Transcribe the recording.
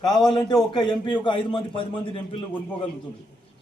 కావాలంటే ఒక ఎంపీ ఒక 5 మంది 10 మంది ఎంపీలు కొనుక్కోగలుగుతుంది.